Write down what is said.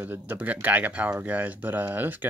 The Gigapower guys, but this guy.